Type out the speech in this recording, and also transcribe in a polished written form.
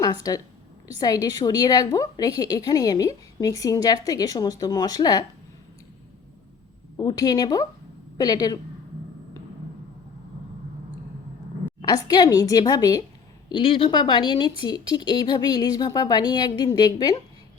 মাছটা সাইডে সরিয়ে রাখবো, রেখে এখানেই আমি মিক্সিং জার থেকে সমস্ত মশলা উঠিয়ে নেব প্লেটের। আজকে আমি যেভাবে ইলিশ ভাপা বানিয়ে নিচ্ছি, ঠিক এইভাবে ইলিশ ভাপা বানিয়ে একদিন দেখবেন।